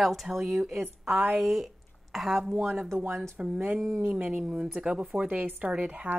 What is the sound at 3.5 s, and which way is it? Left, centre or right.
Speech, right.